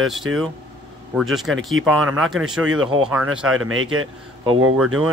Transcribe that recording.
This too. We're just going to keep on. I'm not going to show you the whole harness, how to make it, but what we're doing